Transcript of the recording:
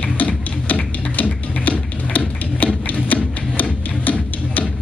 (no speech)